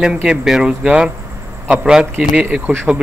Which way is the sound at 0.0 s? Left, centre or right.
Centre.